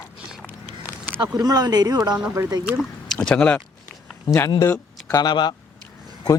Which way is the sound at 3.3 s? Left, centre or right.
Centre.